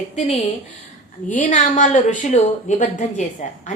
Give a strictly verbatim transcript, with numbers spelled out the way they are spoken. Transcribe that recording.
శక్తిని ఈ నామాల్లో ఋషులు నిబద్ధం చేశారు.